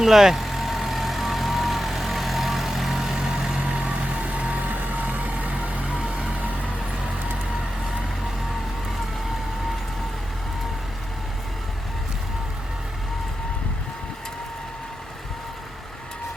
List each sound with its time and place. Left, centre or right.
0.0 s vehicle: centre
3.6 s vehicle: right
4.6 s vehicle: right; by 7.2 s centre